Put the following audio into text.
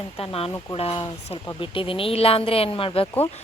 ಅಂತ ನಾನು ಕೂಡ ಸ್ವಲ್ಪ ಬಿಟ್ಟಿದ್ದೀನಿ. ಇಲ್ಲಾಂದರೆ ಏನು ಮಾಡಬೇಕು?